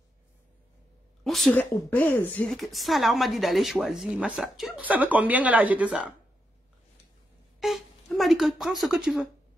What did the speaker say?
On serait obèse. J'ai dit que ça là, on m'a dit d'aller choisir. Massa, vous savez combien elle a acheté ça? Eh, elle m'a dit que prends ce que tu veux.